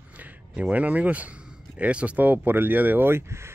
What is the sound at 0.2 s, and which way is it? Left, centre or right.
A man's voice, right.